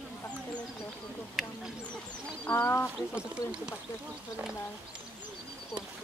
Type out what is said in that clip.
Backa lite och så gå fram. Ja, och så får du inte backa för de där två.